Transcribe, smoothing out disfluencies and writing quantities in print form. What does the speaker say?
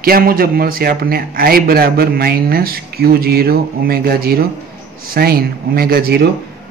કયા મુજબ મળશે આપણને? આઈ બરાબર minus Q zero omega zero sine omega zero.